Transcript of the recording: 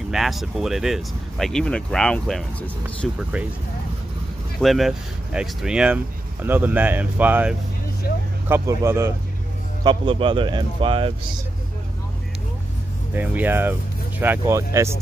Massive for what it is. Like, even the ground clearance is super crazy. Plymouth X3M, another Matt M5, couple of other M5s. Then we have Trackhawk.